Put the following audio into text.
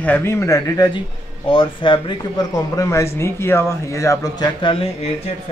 Heavy embroidered है जी और fabric के ऊपर कॉम्प्रोमाइज़ नहीं किया हुआ। ये आप लोग चेक कर लें, एयरजेट।